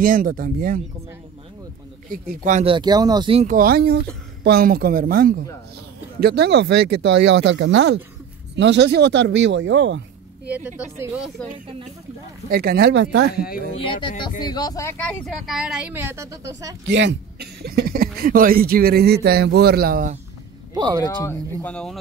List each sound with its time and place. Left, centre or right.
0.0 s speech: right
2.0 s speech: right
12.4 s speech: right
13.7 s speech: centre
16.8 s speech: right
20.7 s speech: centre
21.0 s speech: centre